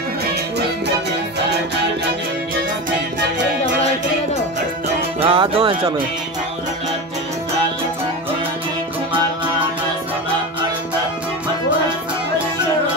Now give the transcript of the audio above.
ہاں، دوئیں چلو۔